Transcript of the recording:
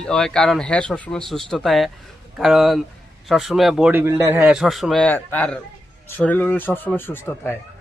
হয়, কারণ হ্যাঁ সবসময় সুস্থ থাকে, কারণ সবসময় বডি বিল্ডার, হ্যাঁ সবসময় তার শরীর সবসময় সুস্থ থাকে।